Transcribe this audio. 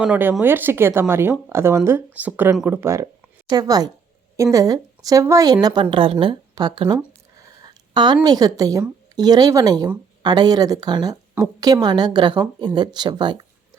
அவனுடைய முயற்சிக்கு ஏற்ற மாதிரியும் அதை வந்து சுக்கிரன் கொடுப்பார். செவ்வாய், இந்த செவ்வாய் என்ன பண்ணுறாருன்னு பார்க்கணும். ஆன்மீகத்தையும் இறைவனையும் அடையிறதுக்கான முக்கியமான கிரகம் இந்த செவ்வாய்.